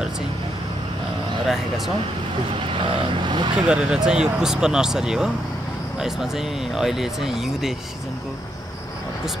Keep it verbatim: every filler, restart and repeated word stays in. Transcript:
चाहिँ राखेका छौँ। मुख्य गरेर चाहिँ यो पुष्प नर्सरी हो। यसमा चाहिँ अहिले चाहिँ हिउँदे सिजनको पुष्प।